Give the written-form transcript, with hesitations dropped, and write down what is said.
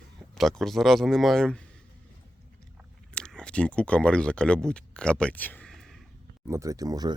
Також, зараза, немає. В тіньку комари закольобують капець. На третьому вже.